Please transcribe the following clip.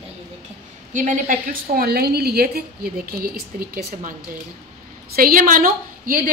ये देखें, ये मैंने पैकेट्स तो ऑनलाइन ही लिए थे। ये देखें, ये इस तरीके से बन जाएगा। सही है मानो ये।